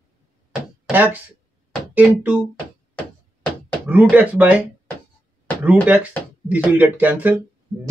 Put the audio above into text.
x into root x by root x, this will get cancelled.